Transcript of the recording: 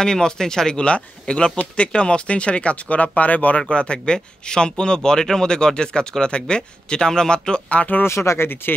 আমি মসলিন শাড়িগুলা, এগুলো প্রত্যেকটা মসলিন শাড়ি কাজ করা, পাড়ে বর্ডার করা থাকবে, সম্পূর্ণ বডিটার মধ্যে গর্জিয়াস কাজ করা থাকবে, যেটা আমরা মাত্র 1800 টাকায় দিচ্ছি।